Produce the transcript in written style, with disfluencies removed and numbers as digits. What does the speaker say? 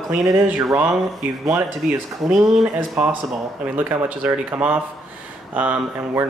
Clean it is, you're wrong. You want it to be as clean as possible. I mean, look how much has already come off, and we're